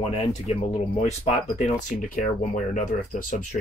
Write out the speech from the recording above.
One end to give them a little moist spot, but they don't seem to care one way or another if the substrate.